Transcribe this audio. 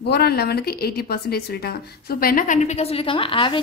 Boron 11க்கு 80% சொல்லிட்டாங்க. So இப்போ என்ன கண்டுபிடிக்க சொல்லியிருக்காங்க? ஆவரேஜ்.